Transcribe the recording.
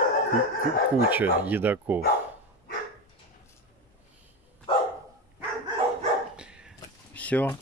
Куча едоков. Все.